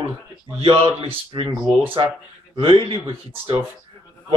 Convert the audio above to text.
Yardley spring water. Really wicked stuff.